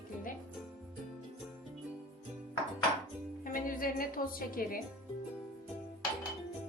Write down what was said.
Şekilde. Hemen üzerine toz şekeri.